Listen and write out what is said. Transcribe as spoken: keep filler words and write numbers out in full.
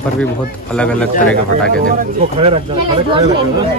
पर भी बहुत अलग अलग तरह के पटाखे देखो।